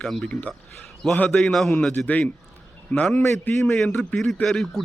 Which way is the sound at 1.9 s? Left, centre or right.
Left.